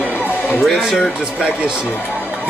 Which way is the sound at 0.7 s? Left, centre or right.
Centre.